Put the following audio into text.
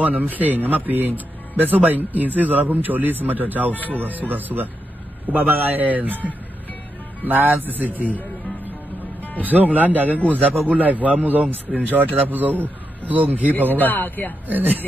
Nomhlengi amabhinci bese uba insizwa lapho umjolisi madoda, awu suka suka suka ubaba kayenza. Nansi sithi usuyongilanda ke inkunzi lapha ku live wami, uzongi-screenshot lapho, uzongikhipha ngoba.